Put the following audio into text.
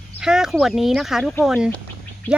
5 ขวดนี้นะคะทุกคน